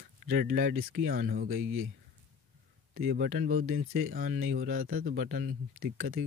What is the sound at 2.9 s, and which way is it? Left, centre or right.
Speech, centre.